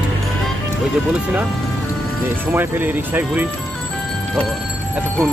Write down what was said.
ওই যে বলেছি না যে সময় পেলে রিক্সায় ঘুরি, তো এতক্ষণ।